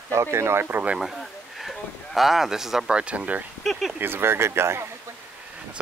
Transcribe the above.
Okay, no hay problema. Ah, this is our bartender. He's a very good guy.